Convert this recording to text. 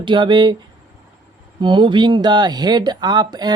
হবে moving the head up.